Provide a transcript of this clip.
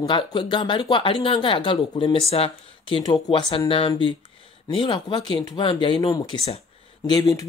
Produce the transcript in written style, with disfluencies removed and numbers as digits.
Kwegamba alinganga ayagala okulemesa Kintu okuwasa Nambi, naye lwakuba Kintu bambi alina omukisa ng'ebintu.